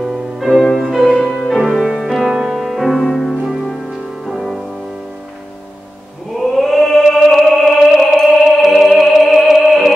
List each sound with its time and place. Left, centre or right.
0.0 s music: centre
2.3 s music: centre
2.6 s music: centre
6.3 s chant: centre
7.5 s music: centre